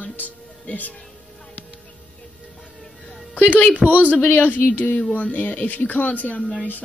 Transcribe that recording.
This. Quickly pause the video if you do want it. If you can't see, I'm very sorry.